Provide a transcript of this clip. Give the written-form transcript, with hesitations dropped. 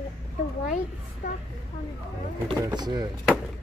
The white stuff on the I think that's it.